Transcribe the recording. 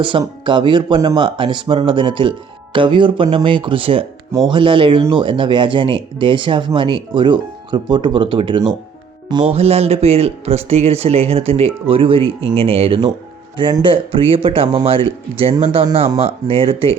ദിവസം കവിയൂർ പൊന്നമ്മ അനുസ്മരണ ദിനത്തിൽ കവിയൂർ പൊന്നമ്മയെക്കുറിച്ച് മോഹൻലാൽ എഴുതുന്നു എന്ന വ്യാജേനെ ദേശാഭിമാനി ഒരു റിപ്പോർട്ട് പുറത്തുവിട്ടിരുന്നു. മോഹൻലാലിന്റെ പേരിൽ പ്രസിദ്ധീകരിച്ച ലേഖനത്തിന്റെ ഒരു വരി ഇങ്ങനെയായിരുന്നു: രണ്ട് പ്രിയപ്പെട്ട അമ്മമാരിൽ ജന്മം തന്ന അമ്മ നേരത്തെ.